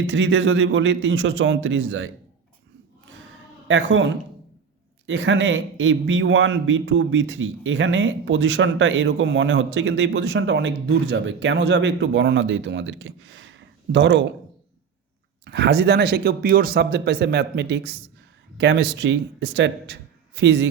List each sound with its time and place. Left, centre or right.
0.1 s speech: right
3.7 s speech: right
15.4 s speech: right